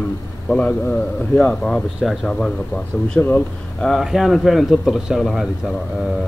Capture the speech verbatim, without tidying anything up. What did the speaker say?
والله آه، هياطه بالشاشة، ضغطه، أسوي شغل. آه، أحيانا فعلا تضطر الشغلة هذه ترى.